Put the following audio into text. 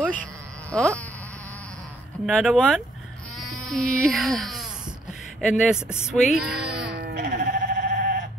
Bush. Oh, another one. Yes. And this sweet.